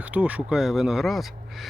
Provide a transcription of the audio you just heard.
Хто шукає виноград,